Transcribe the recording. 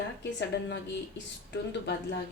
ಯಾಕೆ ಸಡನ್ನಾಗಿ ಇಷ್ಟೊಂದು ಬದಲಾಗಿ?